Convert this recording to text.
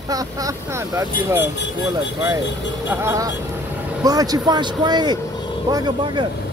Dați-vă în pulă, coaie. Bă, ce faci, coaie? Bagă, bagă!